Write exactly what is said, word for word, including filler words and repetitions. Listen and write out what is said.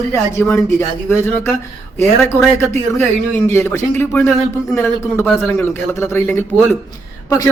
ഒരു രാജ്യമാണ് ഇന്ത്യ. ജാതി വിവേചനമൊക്കെ ഏറെക്കുറെയൊക്കെ തീർന്നു കഴിഞ്ഞു ഇന്ത്യയിൽ. പക്ഷേ എങ്കിലും ഇപ്പോഴും നിലനിൽപ്പ് നിലനിൽക്കുന്നുണ്ട് പല സ്ഥലങ്ങളിലും, കേരളത്തിൽ അത്ര ഇല്ലെങ്കിൽ പോലും. പക്ഷേ.